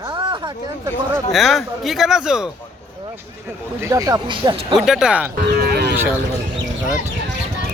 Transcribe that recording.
হ্যাঁ, কি কেনাছো? উড্ডাটা। বিশাল বড় ঘাট।